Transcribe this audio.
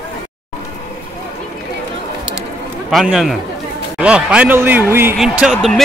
पाँचजना। ल, finally we enter the.